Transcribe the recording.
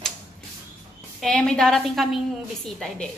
Eh, may darating kaming bisita. Hindi.